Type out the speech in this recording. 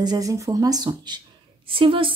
As informações. Se você